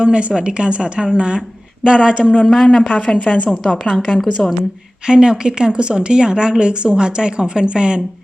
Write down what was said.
ร่วมในสวัสดิการสาธารณะ ดาราจำนวนมากนำพาแฟนๆ ส่งต่อพลังการกุศล ให้แนวคิดการกุศลที่หยั่งรากลึกสู่หัวใจของแฟนๆ